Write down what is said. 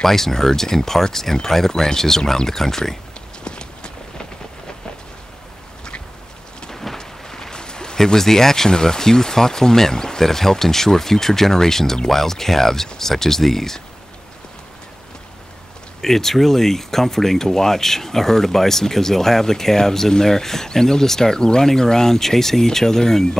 Bison herds in parks and private ranches around the country. It was the action of a few thoughtful men that have helped ensure future generations of wild calves such as these. It's really comforting to watch a herd of bison because they'll have the calves in there and they'll just start running around, chasing each other and